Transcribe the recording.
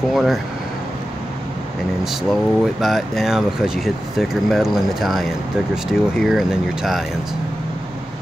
Corner, and then slow it back down because you hit the thicker metal in the tie-in. Thicker steel here, and then your tie-ins.